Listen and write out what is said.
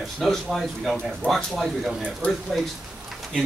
Snow slides, we don't have rock slides, we don't have earthquakes. In